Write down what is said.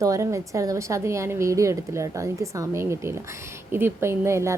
തോരൻ വെച്ചായിരുന്നു. പക്ഷെ അത് ഞാൻ വീഡിയോ എടുത്തില്ല കേട്ടോ, എനിക്ക് സമയം കിട്ടിയില്ല. ഇതിപ്പോൾ ഇന്ന് എല്ലാവർക്കും.